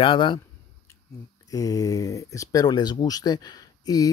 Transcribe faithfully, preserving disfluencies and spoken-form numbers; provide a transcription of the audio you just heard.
Eh, espero les guste y